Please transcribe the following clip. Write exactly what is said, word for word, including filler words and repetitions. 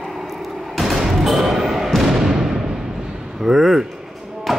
Hey.